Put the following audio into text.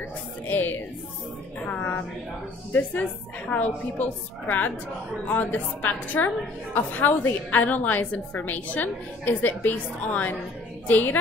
Is this is how people spread on the spectrum of how they analyze information. Is it based on data?